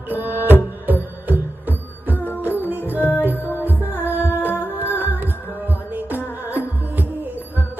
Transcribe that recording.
เขาไม่เคยสงสารต่อในการที่ทำ